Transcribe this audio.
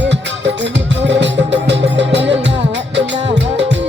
প্রেমে পড়েছি। বলে লা ইলাহা।